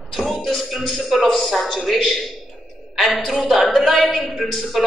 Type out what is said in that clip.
Through this principle of saturation and through the underlying principle